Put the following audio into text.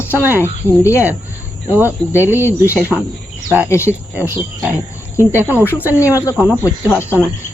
না ইন্ডিয়ার ও ডেলি 2-4-5টা এসে ওষুধ খায়, কিন্তু এখন ওষুধের নিয়মে তো কোনো পড়তে পারছে না।